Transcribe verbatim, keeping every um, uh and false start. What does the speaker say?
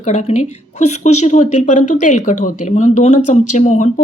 कडाकणी खुसखुशीत होतील, परंतु तेलकट होतील, म्हणून दोन चमचे मोहन.